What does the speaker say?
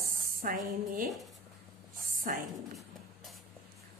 Sin A sin B.